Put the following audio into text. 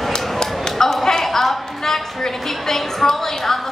Okay, up next, we're gonna keep things rolling on the